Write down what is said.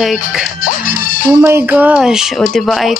Like, oh my gosh. O, diba? I